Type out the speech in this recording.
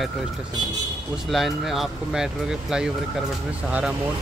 Metro station, उस line में आपको मेट्रो के फ्लाईओवर करवट में सहारा मॉल।